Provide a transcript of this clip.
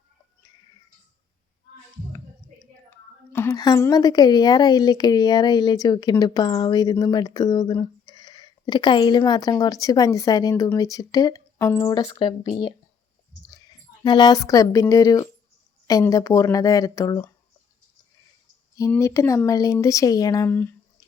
അമ്മ അത് കഴിയാറായില്ലേ കഴിയാറായില്ലേ ചോദിക്കുന്നുണ്ട്. പാവം ഇരുന്ന് മടുത്ത് തോന്നുന്നു. എന്നിട്ട് കയ്യിൽ മാത്രം കുറച്ച് പഞ്ചസാരയും ഇതും വെച്ചിട്ട് ഒന്നുകൂടെ സ്ക്രബ് ചെയ്യുക. എന്നാലേ ആ സ്ക്രബിന്റെ ഒരു പൂർണ്ണത വരത്തുള്ളൂ. എന്നിട്ട് നമ്മൾ എന്ത് ചെയ്യണം?